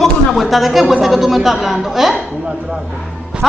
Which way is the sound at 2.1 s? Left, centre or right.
Centre.